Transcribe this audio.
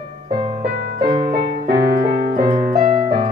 (no speech)